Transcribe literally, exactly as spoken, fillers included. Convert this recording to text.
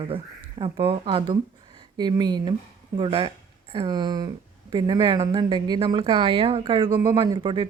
അപ്പോൾ അതും ഈ മീനും കൂടെ, പിന്നെ വേണമെന്നുണ്ടെങ്കിൽ നമ്മൾ കായ കഴുകുമ്പോൾ മഞ്ഞൾപ്പൊടി.